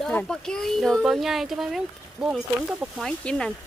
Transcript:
ดอกบักใหญ่ ดอกบักใหญ่ แต่ว่าแมงบ้งขนกับบักหอยกินนั่น